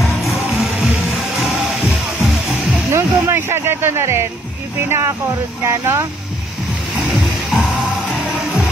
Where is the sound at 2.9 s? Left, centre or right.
Right.